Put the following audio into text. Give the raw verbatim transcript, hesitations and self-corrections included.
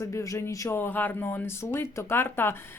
Собі вже нічого гарного не сулить, то карта.